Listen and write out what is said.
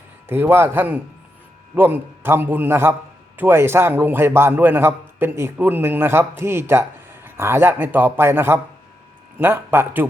ถือว่าท่าน ร่วมทำบุญนะครับ ช่วยสร้างโรงพยาบาลด้วยนะครับ เป็นอีกรุ่นหนึ่งนะครับ ที่จะหายากในต่อไปนะครับณปัจจุ